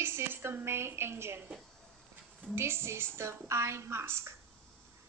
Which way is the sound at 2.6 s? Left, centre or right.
Right.